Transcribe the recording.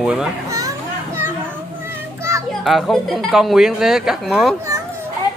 Mà. À không, không con Nguyễn thế các món.